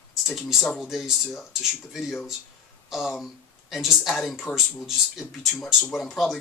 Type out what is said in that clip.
It's taking me several days to shoot the videos. And just adding Perse will just, it'd be too much. So what I'm probably